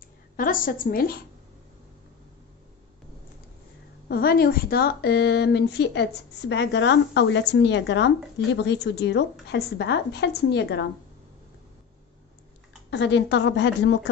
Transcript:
رشه ملح، فاني وحده من فئة 7 غرام او 8 غرام، اللي بغيتو ديروا بحال 7 بحال 8 غرام. غادي نطرب هاد المكون.